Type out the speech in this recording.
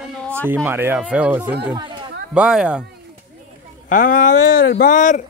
Sí, marea feo, siente. Vaya. Vamos a ver el bar.